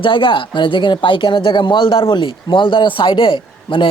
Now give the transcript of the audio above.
জায়গা, মানে যেখানে পায়খানার জায়গা মলদ্বার বলি, মলদ্বারের সাইডে মানে।